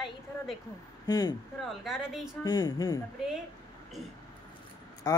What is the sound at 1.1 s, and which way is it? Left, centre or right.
Speech, centre.